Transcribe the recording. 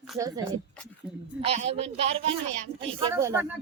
બારવાનું આમ કે બોલો.